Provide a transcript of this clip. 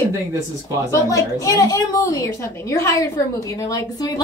I think this is quasi But like in a movie or something, you're hired for a movie and they're like, so we'd